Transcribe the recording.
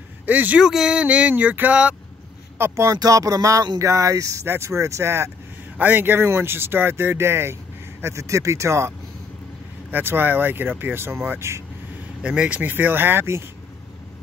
Is Yugen in your cup? Up on top of the mountain, guys. That's where it's at. I think everyone should start their day at the tippy top. That's why I like it up here so much. It makes me feel happy.